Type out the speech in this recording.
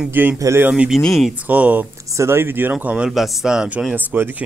Gameplay ها می‌بینید، خب صدای ویدیو رو کامل بستم چون این squad ی که.